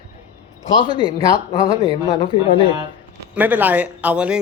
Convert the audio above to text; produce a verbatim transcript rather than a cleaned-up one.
เคาะสนิมครับเคาะสนิมมาต้องพี่มานี่ ไม่เป็นไรเอาไว้เล่น